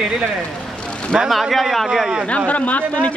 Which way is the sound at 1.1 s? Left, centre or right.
Centre.